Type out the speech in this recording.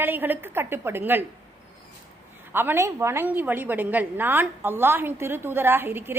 கட்டளைகளுக்கு கட்டுப்படுங்கள், அவனை வணங்கி வழிபடுங்கள். நான் அல்லாஹ்வின் திருத்தூதராக இருக்கிறேன்.